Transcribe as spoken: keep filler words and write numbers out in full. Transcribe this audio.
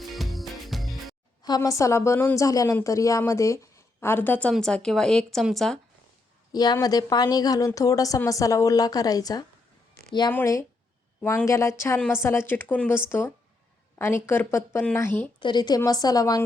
हा मसाला बनवून झाल्यानंतर यामध्ये अर्धा चमचा किंवा एक चमचा यामध्ये पाणी घालून थोडासा मसाला ओला करायचा. यामुळे वांग्याला छान मसाला चिटकून बसतो आणि करपत पण नाही. तर इथे मसाला वांग.